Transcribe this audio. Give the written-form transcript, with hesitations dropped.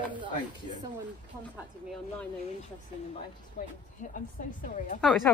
Thank you. Someone contacted me online, they were interested in them, but I just waiting to hear. I'm so sorry. Oh, it's